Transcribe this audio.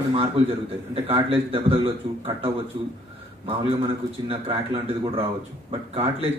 మార్పులు జరుగుతాయి. అంటే కార్టిలేజ్ దెబ్బ తగలవచ్చు, కట్ అవ్వచ్చు, మామూలుగా మనకు చిన్న క్రాక్ లాంటిది కూడా రావచ్చు. But cartilage